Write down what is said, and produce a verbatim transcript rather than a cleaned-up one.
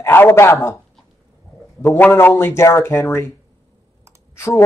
Alabama, the one and only Derrick Henry, true.